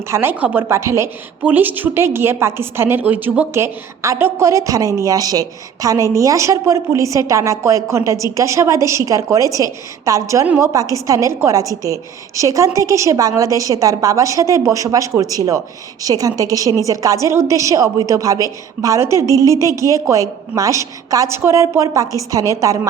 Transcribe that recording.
থানায় খবর পাঠালে পুলিশ ছুটে গিয়ে পাকিস্তানের ওই যুবককে আটক করে থানায় নিয়ে আসে। থানায় নিয়ে আসার পর পুলিশের টানা কয়েক ঘন্টা জিজ্ঞাসাবাদে স্বীকার করেছে তার জন্ম পাকিস্তানের করাচিতে। সেখান থেকে সে বাংলাদেশে তার বাবার সাথে বসবাস করছিল। সেখান থেকে সে নিজের কাজের উদ্দেশ্যে অবৈধভাবে ভারতের দিল্লিতে গিয়ে কয়েক মাস কাজ করার পর পাকিস্তানে তার।